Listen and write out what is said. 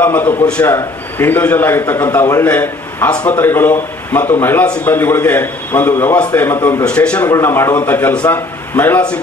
ಮತ್ತು ಪುರುಷ ಇಂಡಿವಿಜುವಲ್ ಆಗಿರ್ತಕ್ಕಂಥ ಒಳ್ಳೆ ಆಸ್ಪತ್ರೆಗಳು ಮತ್ತು ಮಹಿಳಾ ಸಿಬ್ಬಂದಿಗಳಿಗೆ ಒಂದು ವ್ಯವಸ್ಥೆ ಮತ್ತು ಒಂದು ಸ್ಟೇಷನ್ಗಳನ್ನ ಮಾಡುವಂತ ಕೆಲಸ, ಮಹಿಳಾ ಸಿಬ್ಬಂದಿ.